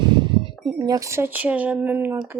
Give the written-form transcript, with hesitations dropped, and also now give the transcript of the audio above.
Jak chcecie, żebym nagrywał.